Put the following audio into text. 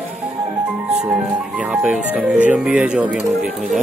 सो यहाँ पे उसका म्यूजियम भी है जो अभी हम लोग देखने जाएंगे।